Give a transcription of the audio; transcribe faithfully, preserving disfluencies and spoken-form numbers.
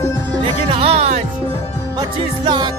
लेकिन आज पच्चीस लाख।